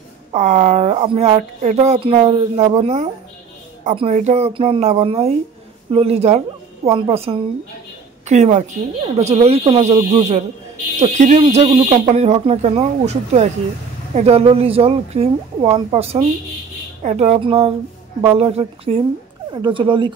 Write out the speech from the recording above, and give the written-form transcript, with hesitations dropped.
আর আপনি আর এটাও আপনার নাভানা, আপনার এটাও আপনার নাভানাই ললিদার 1% ক্রিম আর কি। এটা হচ্ছে ললিকোনাজল গ্রুপের। তো ক্রিম যে কোনো কোম্পানির হোক না কেন ওষুধ তো একই। এটা ললিজল ক্রিম 1%, এটা আপনার ভালো একটা ক্রিম। এটা হচ্ছে।